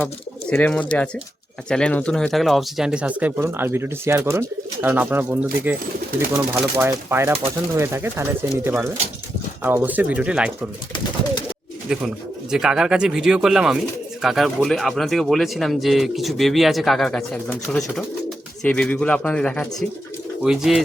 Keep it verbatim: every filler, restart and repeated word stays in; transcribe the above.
সেলের মধ্যে আছে। আর চ্যানেল নতুন হয়ে থাকলে অবশ্যই চ্যানেলটি সাবস্ক্রাইব করুন আর ভিডিওটি শেয়ার করুন, কারণ আপনার বন্ধুদিকে যদি কোনো ভালো পায়রা পছন্দ হয়ে থাকে তাহলে সে নিতে পারবে। আর অবশ্যই ভিডিওটি লাইক করুন। দেখুন, যে কাকার কাছে ভিডিও করলাম আমি, কাকার বলে আপনাদেরকে বলেছিলাম যে কিছু বেবি আছে কাকার কাছে একদম ছোট ছোট, সেই বেবিগুলো আপনাদের দেখাচ্ছি। ওই যে।